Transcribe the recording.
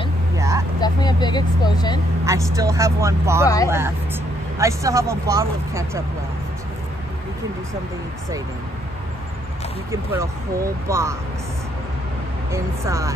Yeah. Definitely a big explosion. I still have one bottle left. I still have a bottle of ketchup left. You can do something exciting. You can put a whole box inside.